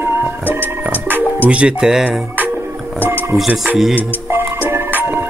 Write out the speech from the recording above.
Où j'étais, où je suis.